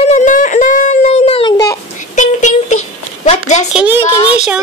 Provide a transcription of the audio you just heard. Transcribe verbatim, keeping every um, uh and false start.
no, no, no, no, not like that. Ding, ding, ding. What does Can you can you show?